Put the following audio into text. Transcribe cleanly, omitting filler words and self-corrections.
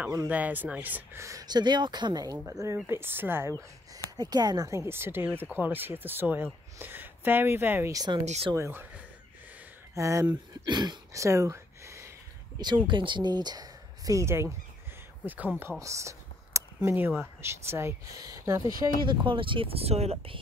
That one there's nice. So they are coming, but they're a bit slow. Again, I think it's to do with the quality of the soil. Very, very sandy soil. So it's all going to need feeding with compost, manure, I should say. Now, if I show you the quality of the soil up